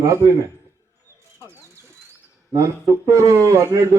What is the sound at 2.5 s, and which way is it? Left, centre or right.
Speech, right.